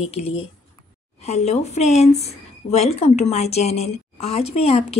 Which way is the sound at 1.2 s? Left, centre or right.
Left.